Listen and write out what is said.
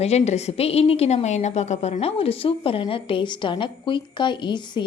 Recipe. இன்றைக்கி நம்ம என்ன பார்க்க போகிறோம்னா, ஒரு சூப்பரான டேஸ்ட்டான குயிக்காக ஈஸியாக.